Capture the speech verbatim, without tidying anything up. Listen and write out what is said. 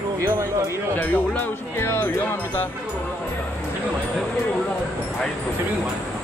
위험하니까 위로. 자, 위로 올라오실게요. 위험합니다. 재밌는 거 많이 재밌는 거 많이.